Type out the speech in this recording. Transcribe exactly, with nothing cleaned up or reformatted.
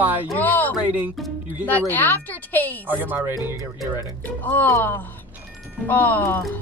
You get your rating. You get your rating. Aftertaste. I'll get my rating. You get your rating. Oh. Oh.